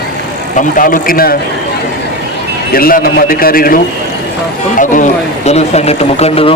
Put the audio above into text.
ನಮ್ಮ ತಾಲೂಕಿನ ಎಲ್ಲ ನಮ್ಮ ಅಧಿಕಾರಿಗಳು ಹಾಗೂ ದಲಿತ ಸಂಘಟನೆ ಮುಖಂಡರು.